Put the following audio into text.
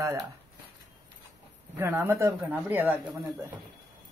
आया। घणा, मतलब घणा बढ़िया लगा मन्ने तो।